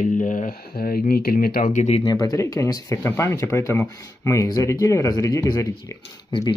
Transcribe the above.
Никель-металл гидридные батарейки, они с эффектом памяти, поэтому мы их зарядили, разрядили, зарядили. Сбили.